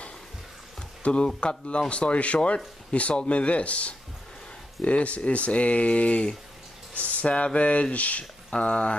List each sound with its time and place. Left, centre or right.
1.0 s speech: left